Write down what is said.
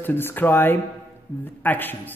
To describe actions.